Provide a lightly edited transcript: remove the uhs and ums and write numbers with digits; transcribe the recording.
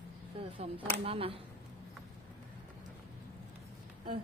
ซื้อส้มซอยมามา